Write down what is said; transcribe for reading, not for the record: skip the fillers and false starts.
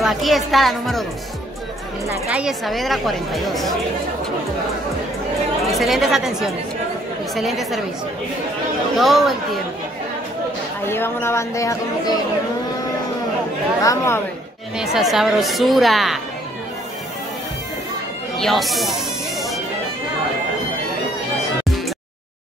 Aquí está la número 2, en la calle Saavedra 42. Excelentes atenciones, excelente servicio. Todo el tiempo. Ahí llevan una bandeja como que... Vamos a ver. En esa sabrosura. Dios.